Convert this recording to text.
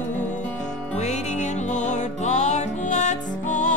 Waiting in Lord Bartlett's hall.